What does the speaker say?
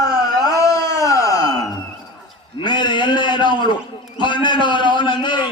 మీరు వెళ్ళే round 12వ round అండి.